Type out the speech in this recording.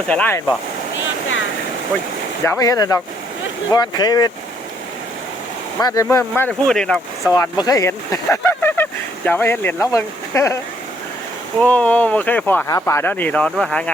เสือไล่เห็นบ่ แม่นจ้ะ โอ้ยอยากไม่เห็นเลยดอก บ่มันเคยไป มาแต่เมื่อมาแต่พูดเองดอกสวรรค์บ่เคยเห็น อยากไม่เห็นเหรียญแล้วมึง โอ้บ่เคยพอหาป่าแล้วนี่นอนว่าหา